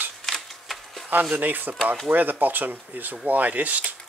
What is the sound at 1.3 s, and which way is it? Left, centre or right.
Speech, right.